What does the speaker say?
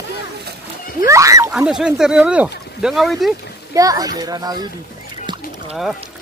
Anda so interior iyo? Da nga awidi? Da. Da iran awidi.